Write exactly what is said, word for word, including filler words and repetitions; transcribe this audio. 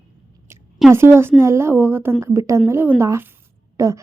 ಹಸಿ ವಾಸನೆ ಎಲ್ಲ ಹೋಗೋ ತನಕ ಬಿಟ್ಟಾದಮೇಲೆ ಒಂದು ಹಾಫ್.